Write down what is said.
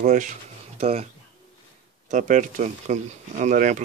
Baixo, está perto, quando andarem à